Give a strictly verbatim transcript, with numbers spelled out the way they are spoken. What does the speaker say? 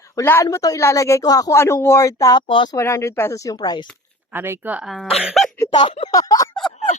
Hulaan mo to ilalagay ko ha kung anong word tapos one hundred pesos yung price. Aray ko, ah. Tama.